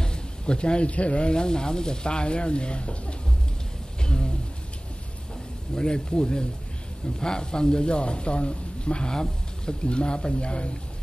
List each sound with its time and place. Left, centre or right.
0.0 s speech: left
4.0 s a sound: centre
5.8 s speech: centre